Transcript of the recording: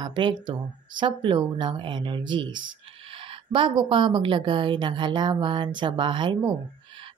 Apekto sa flow ng energies. Bago ka maglagay ng halaman sa bahay mo,